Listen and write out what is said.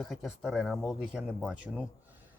Хоча старе, на молодих я не бачу. Ну,